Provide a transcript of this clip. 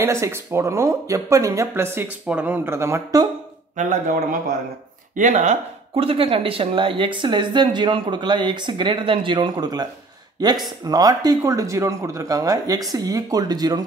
Minus X போடணும், எப்போ நீங்கள் ப்ளஸ் எக்ஸ் போடணுன்றதை மட்டும் நல்லா கவனமாக பாருங்கள். ஏன்னா கொடுத்துருக்க கண்டிஷனில் X less than ஜீரோன்னு கொடுக்கல, X greater than ஜீரோன்னு கொடுக்கல, X not equal to ஜீரோன்னு கொடுத்துருக்காங்க, X equal to ஜீரோன்னு.